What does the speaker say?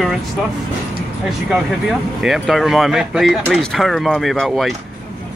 Endurance stuff as you go heavier. Yep, don't remind me. Please, please don't remind me about weight.